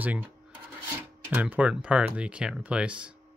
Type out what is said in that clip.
Losing an important part that you can't replace.